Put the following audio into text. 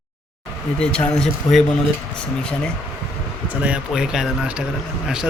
इथे छान असे पोहे बनवलेत समीक्षाने. चला या पोहे खायला, नाश्ता करायला. नाश्ता.